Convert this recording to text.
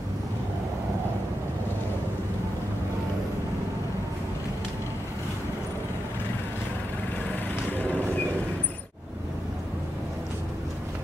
(no speech)